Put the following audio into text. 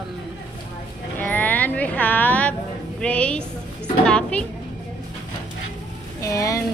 And we have Grace stuffing. And